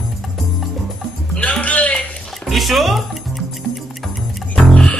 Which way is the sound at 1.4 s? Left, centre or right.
Left.